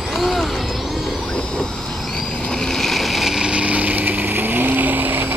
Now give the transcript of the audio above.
(no speech)